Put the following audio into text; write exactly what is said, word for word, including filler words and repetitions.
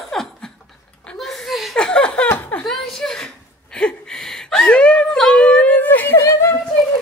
Nasıl? Ben şu... Sürpriz.